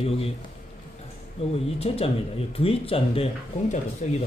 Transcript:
여기 요거 이체자입니다. 두 이자인데 공자도 쓰기도.